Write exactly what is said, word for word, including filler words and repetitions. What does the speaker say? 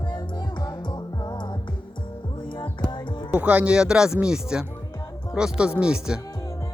Штовхання ядра з місця. Просто з місця.